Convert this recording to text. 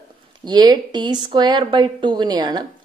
A T square by ടുവിനെയാണ്.